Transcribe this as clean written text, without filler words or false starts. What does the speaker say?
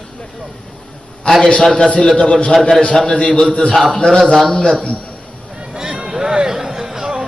আগে সরকার ছিল, তখন সরকারের সামনে দিয়ে বলতেছে আপনারা জান্নাতি।